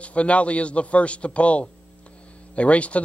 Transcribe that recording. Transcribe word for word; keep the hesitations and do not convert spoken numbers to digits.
Finale is the first to pull. They race to